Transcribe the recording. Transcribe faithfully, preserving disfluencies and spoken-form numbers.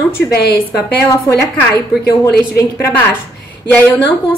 Não tiver esse papel, a folha cai, porque o rolete vem aqui pra baixo. E aí eu não consigo.